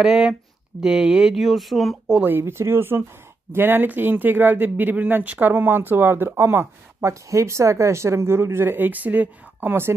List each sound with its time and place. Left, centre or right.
0.0 s speech: centre
1.3 s speech: centre
2.2 s speech: right
5.5 s speech: right
8.7 s speech: right